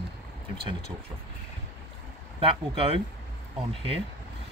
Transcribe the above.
Let me turn the torch off. That will go on here.